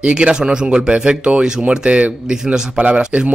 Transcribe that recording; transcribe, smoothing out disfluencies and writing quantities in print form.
Y quieras o no, es un golpe de efecto y su muerte diciendo esas palabras es muy